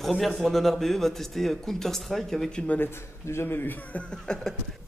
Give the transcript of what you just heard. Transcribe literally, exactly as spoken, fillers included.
Première pour Nanar B E va tester Counter-Strike avec une manette. J'ai jamais vu.